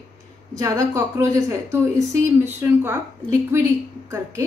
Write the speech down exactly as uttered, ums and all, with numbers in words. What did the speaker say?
ज़्यादा कॉकरोचेस है तो इसी मिश्रण को आप लिक्विड करके।